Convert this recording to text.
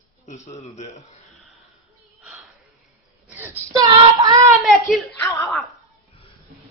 Nu sidder du der. Stop! Ah, med at kilde. Au, au, au.